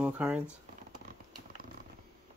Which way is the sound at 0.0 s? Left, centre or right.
Centre.